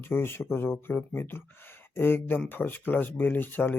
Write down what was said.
જોઈ શકો છો ખેડૂત મિત્રો, એકદમ ફર્સ્ટ ક્લાસ બેલીસ ચાલી.